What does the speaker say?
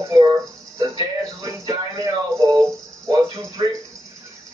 For the dazzling diamond elbow. 1, 2, 3.